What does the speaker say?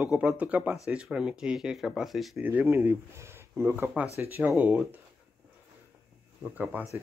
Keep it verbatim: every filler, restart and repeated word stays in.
Vou comprar outro capacete pra mim, que é capacete dele, eu me livro. O meu capacete é um outro. Meu capacete.